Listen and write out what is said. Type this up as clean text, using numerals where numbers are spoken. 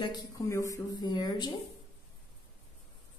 Aqui com o meu fio verde.